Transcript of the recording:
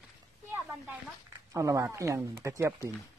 ที่เอาบันไดมา เอาละหมากอีหยัง กระเจี๊ยบติ